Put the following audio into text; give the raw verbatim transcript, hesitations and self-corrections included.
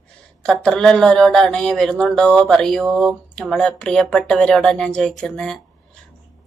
ഖത്തറിലുള്ളവരോടാണ്, വരുന്നുണ്ടോ പറയൂ. നമ്മളെ പ്രിയപ്പെട്ടവരോടാണ് ഞാൻ ചോദിക്കുന്നത്.